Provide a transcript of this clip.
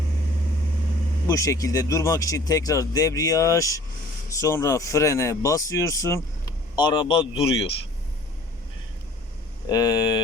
Bu şekilde durmak için tekrar debriyaj, sonra frene basıyorsun. Araba duruyor.